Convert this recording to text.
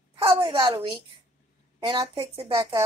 Probably about a week. And I picked it back up.